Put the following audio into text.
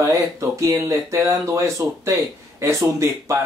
Esto, quien le esté dando eso a usted es un disparate.